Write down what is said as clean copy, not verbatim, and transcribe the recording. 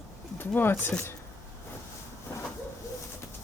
20.